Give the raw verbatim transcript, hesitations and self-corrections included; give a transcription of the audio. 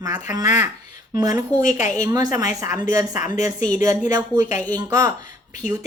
มาทางหน้า เหมือนครูไก่เองเมื่อสมัย สาม เดือน สาม เดือน สี่ เดือนที่แล้วครูไก่เองก็ผิว